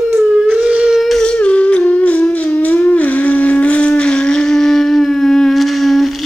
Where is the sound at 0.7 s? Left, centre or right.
Right.